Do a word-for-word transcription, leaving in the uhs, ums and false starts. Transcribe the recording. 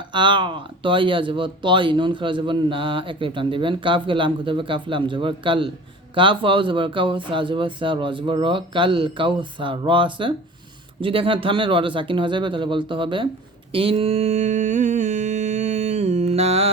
আ তয় ইয়া জবর তয়, নুন খারা জবর না, এক টান দিবেন। কাফকে লাম করতে হবে, কাফ লাম জবর কাল, কাফ ওয়াও জবর কাউ, সা জবর সা, র জবর র, কাল কাউ সা, র আছে। যদি এখানে থামে রটা সাকিন হয়ে যাবে, তাহলে বলতে হবে ইন্না।